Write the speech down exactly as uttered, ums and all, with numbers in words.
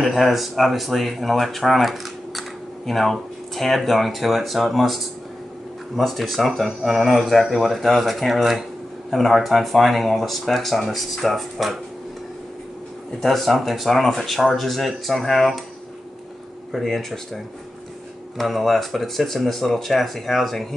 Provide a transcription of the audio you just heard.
It has obviously an electronic, you know, tab going to it, so it must must do something. I don't know exactly what it does. I can't really, I'm having a hard time finding all the specs on this stuff, but it does something. So I don't know if it charges it somehow. Pretty interesting, nonetheless. But it sits in this little chassis housing here.